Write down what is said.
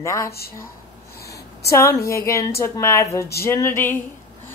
Sinatra. Tony again took my virginity.